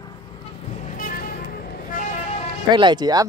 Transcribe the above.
Cách này chỉ áp.